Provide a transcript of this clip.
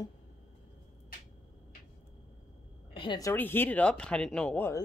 And it's already heated up. I didn't know it was.